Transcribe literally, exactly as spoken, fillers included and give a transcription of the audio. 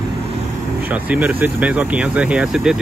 Chassi Mercedes-Benz O quinhentos R S D D.